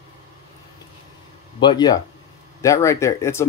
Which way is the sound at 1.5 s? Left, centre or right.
Centre.